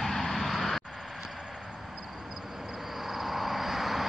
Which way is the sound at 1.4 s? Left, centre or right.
Centre.